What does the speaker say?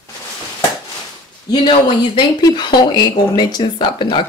You know, when you think people ain't gonna mention something or